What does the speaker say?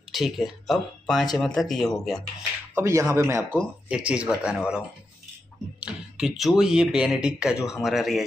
ठीक है, अब 5 ml तक ये हो गया। अब यहाँ पे मैं आपको एक चीज़ बताने वाला हूँ कि जो ये बेनेडिक्ट का जो हमारा।